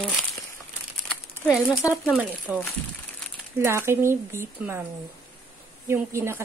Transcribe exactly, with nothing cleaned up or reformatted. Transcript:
Well, masarap naman ito. Lucky Me Beef Mami. Yung pinaka